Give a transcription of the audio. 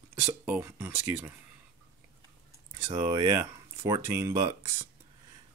So, oh, excuse me. So yeah, 14 bucks.